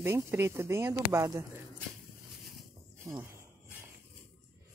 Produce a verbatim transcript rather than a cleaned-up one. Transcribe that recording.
Bem preta, bem adubada. Ó.